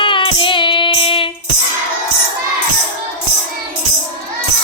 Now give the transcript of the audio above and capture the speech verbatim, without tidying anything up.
રે.